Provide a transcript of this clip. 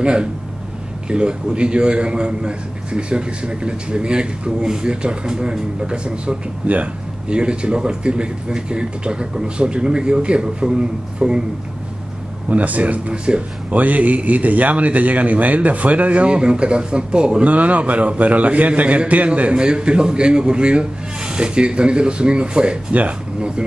Que lo descubrí yo, digamos, en una exhibición que hice en aquella chilenía, que estuvo unos días trabajando en la casa de nosotros. Ya. Y yo le eché el ojo al tiro, le dije, tú tenés que irte a trabajar con nosotros. Y no me equivoqué, pero fue un acierto. Un acierto. Oye, ¿y te llaman y te llegan email de afuera, digamos? Sí, pero nunca tanto tampoco. No, pero la gente que entiende. El mayor piropo que a mí me ha ocurrido es que Tonito Los Unidos no fue. Ya. No.